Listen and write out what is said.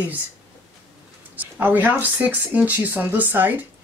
And we have 6 inches on this side.